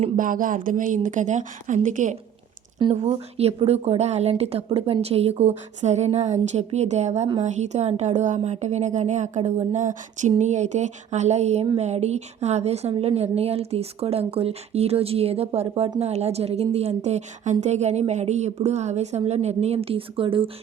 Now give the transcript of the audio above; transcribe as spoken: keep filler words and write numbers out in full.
బాగా అర్థమైంది కదా, అందుకే నువ్వు ఎప్పుడూ కూడా అలాంటి తప్పుడు పని చెయ్యకు, సరేనా అని చెప్పి దేవ మాహితో అంటాడు. ఆ మాట వినగానే అక్కడ ఉన్న చిన్ని అయితే అలా ఏం మ్యాడీ ఆవేశంలో నిర్ణయాలు తీసుకోడు అంకుల్, ఈరోజు ఏదో పొరపాటున అలా జరిగింది అంతే, అంతేగాని మ్యాడీ ఎప్పుడూ ఆవేశంలో నిర్ణయం తీసుకోడు.